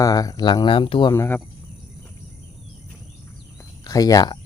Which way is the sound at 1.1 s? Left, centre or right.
Centre.